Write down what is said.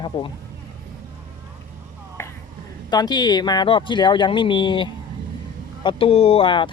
ครับผม ตอนที่มารอบที่แล้วยังไม่มี ประตู